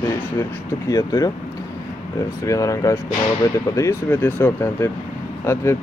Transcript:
Tai švirkštukį turiu. Ir su viena ranka, aišku, nelabai tai padarysiu, bet tiesiog ten taip atverpi.